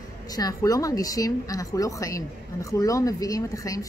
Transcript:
כשאנחנו לא מרגישים, אנחנו לא חיים. אנחנו לא מביאים את החיים.